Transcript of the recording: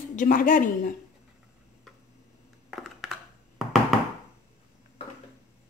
De margarina.